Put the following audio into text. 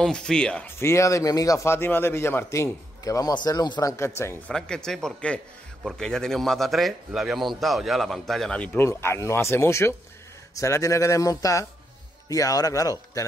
Un Fiat de mi amiga Fátima de Villamartín, que vamos a hacerle un Frankenstein. Frankenstein, ¿por qué? Porque ella tenía un Mazda 3, la había montado ya la pantalla NaviPlus no hace mucho, se la tiene que desmontar y ahora, claro,